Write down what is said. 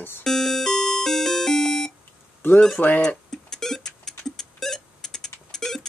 Blueprint.